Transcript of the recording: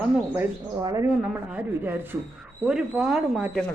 വളരുമെന്ന് നമ്മൾ ആര് വിചാരിച്ചു? ഒരുപാട് മാറ്റങ്ങൾ.